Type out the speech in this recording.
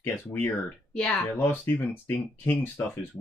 Gets weird. Yeah. Yeah, a lot of Stephen King stuff is